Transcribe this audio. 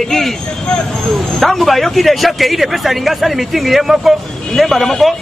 10. Ntango bayoki déjà ke UDPS alingi asali meeting ye moko, nde mbala moko.